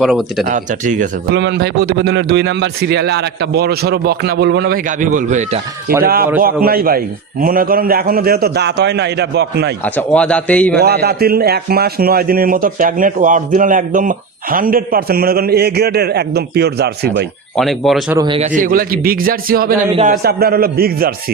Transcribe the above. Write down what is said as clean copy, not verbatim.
পরবর্তীটা দেখি। আচ্ছা ঠিক আছে ভাই। সুলেমান ভাই, প্রতিবেদনের 2 নাম্বার সিরিয়ালে আর একটা বড় সড়ো বকনা বলবো না ভাই, গাভী বলবো এটা। এটা বক নাই ভাই, মনে করেন যে এখনো যেহেতু দাঁত হয় না, এটা বক নাই। আচ্ছা, ও দাঁতেই মানে দাঁতিল 1 মাস 9 দিনের মতো প্রেগনেন্ট, অরিজিনাল একদম 100% মনে করেন এ গ্রেডের একদম পিওর জার্সি ভাই। অনেক বড় সড়ো হয়ে গেছে। এগুলা কি বিগ জার্সি হবে না? এটা হচ্ছে আপনার হলো বিগ জার্সি।